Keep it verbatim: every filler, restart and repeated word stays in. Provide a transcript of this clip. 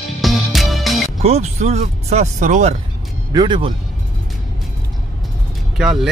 खूबसूरत सा सरोवर, ब्यूटीफुल। क्या।